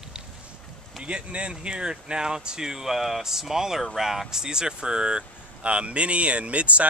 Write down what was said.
You're getting in here now to smaller racks. These are for mini and mid-size.